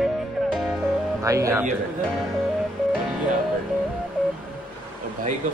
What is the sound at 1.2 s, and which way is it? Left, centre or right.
Music, centre.